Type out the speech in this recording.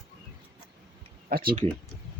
Okay.